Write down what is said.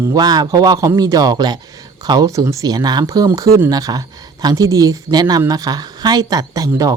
ว่าเพราะว่าเขามีดอกแหละ เขาสูญเสียน้ำเพิ่มขึ้นนะคะ ทางที่ดีแนะนำนะคะ ให้ตัดแต่งดอก